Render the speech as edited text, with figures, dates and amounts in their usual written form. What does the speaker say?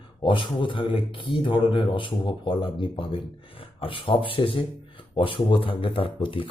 অশুভ থাকলে কি ধরনের অশুভ ফল আপনি পাবেন, আর সবশেষে অশুভ থাকলে তার প্রতিকার।